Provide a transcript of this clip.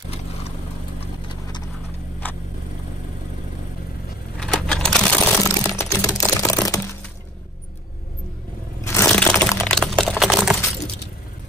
(no speech)